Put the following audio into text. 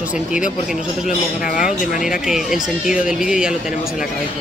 Sentido, porque nosotros lo hemos grabado de manera que el sentido del vídeo ya lo tenemos en la cabeza.